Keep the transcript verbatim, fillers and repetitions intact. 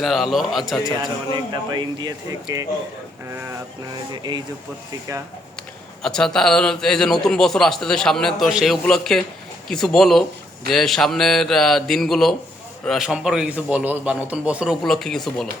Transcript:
আলো, আচ্ছা আচ্ছা আচ্ছা। আর অনেক, তারপর ইন্ডিয়া থেকে আহ, আপনার যে এই যে পত্রিকা। আচ্ছা, তার এই যে নতুন বছর আসতেছে সামনে, তো সেই উপলক্ষে কিছু বলো, যে সামনের আহ, দিনগুলো আহ, সম্পর্কে কিছু বলো বা নতুন বছর উপলক্ষে কিছু বলো।